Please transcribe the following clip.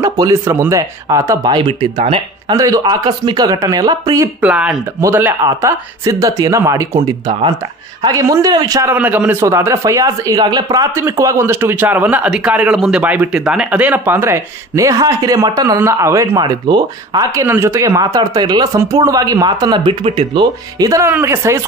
ಪೊಲೀಸರ ಮುಂದೆ ಆತ ಬಾಯಿ ಬಿಟ್ಟಿದ್ದಾನೆ. ಅಂದ್ರೆ ಇದು ಆಕಸ್ಮಿಕ ಘಟನೆ ಅಲ್ಲ, ಪ್ರೀ ಪ್ಲಾನ್ಡ್, ಮೊದಲೇ ಆತ ಸಿದ್ಧತೆಯನ್ನ ಮಾಡಿಕೊಂಡಿದ್ದ ಅಂತ. ಹಾಗೆ ಮುಂದಿನ ವಿಚಾರವನ್ನು ಗಮನಿಸೋದಾದ್ರೆ ಫಯಾಜ್ ಈಗಾಗಲೇ ಪ್ರಾಥಮಿಕವಾಗಿ ಒಂದಷ್ಟು ವಿಚಾರವನ್ನ ಅಧಿಕಾರಿಗಳ ಮುಂದೆ ಬಾಯ್ಬಿಟ್ಟಿದ್ದಾನೆ. ಅದೇನಪ್ಪಾ ಅಂದ್ರೆ, ನೇಹಾ ಹಿರೇಮಠ ನನ್ನನ್ನು ಅವಾಯ್ಡ್ ಮಾಡಿದ್ಲು, ಆಕೆ ನನ್ನ ಜೊತೆಗೆ ಮಾತಾಡ್ತಾ ಇರಲಿಲ್ಲ, ಸಂಪೂರ್ಣವಾಗಿ ಮಾತನ್ನ ಬಿಟ್ಬಿಟ್ಟಿದ್ಲು, ಇದನ್ನ ನನಗೆ.